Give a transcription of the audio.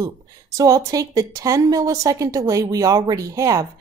Loop. So I'll take the 10 millisecond delay we already have.